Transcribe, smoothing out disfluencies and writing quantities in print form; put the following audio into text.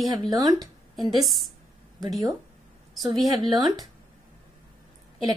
We have learnt in this video. So we have learnt.